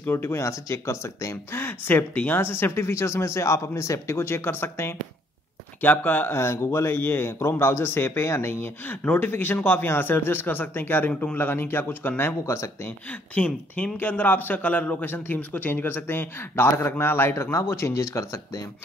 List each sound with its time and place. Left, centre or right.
0.1 s speech: left
1.6 s speech: left
5.8 s speech: left
6.3 s speech: left
12.8 s speech: centre; by 18.4 s left